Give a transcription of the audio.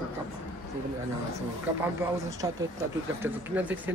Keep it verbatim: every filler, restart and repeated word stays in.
So mit einer so Klapprampe ausgestattet. Natürlich auf der so Kindersitzchen.